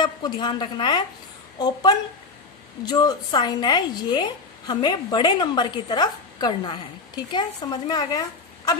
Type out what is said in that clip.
आपको ध्यान रखना है, ओपन जो साइन है ये हमें बड़े नंबर की तरफ करना है। ठीक है, समझ में आ गया। अब।